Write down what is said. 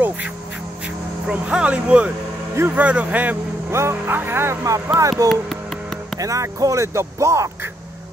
From Hollywood. You've heard of him. Well, I have my Bible and I call it the Bark.